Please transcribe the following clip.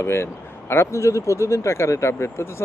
আর আপনি যদি প্রতিদিন টাকা রেট আপডেট পেতে চান।